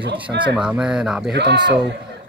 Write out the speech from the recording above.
Že ty šance máme, náběhy tam jsou.